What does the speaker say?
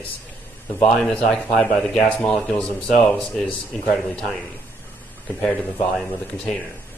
The volume that's occupied by the gas molecules themselves is incredibly tiny compared to the volume of the container.